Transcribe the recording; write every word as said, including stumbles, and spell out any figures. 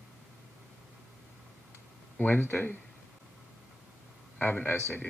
Wednesday, I have an essay due.